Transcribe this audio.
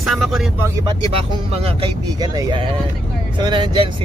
Kasama ko rin po ang iba't iba kong mga kaibigan. Ayan. So, nandyan si